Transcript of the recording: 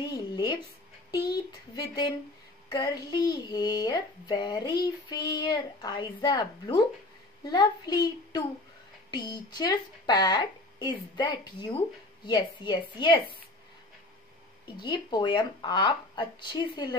Lips, teeth within, curly hair, very fair, eyes are blue, lovely too. Teacher's pet, is that you? Yes, yes, yes. ये poem आप अच्छे से।